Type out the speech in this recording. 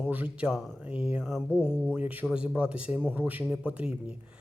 Життя. І Богу, якщо розібратися, йому гроші не потрібні.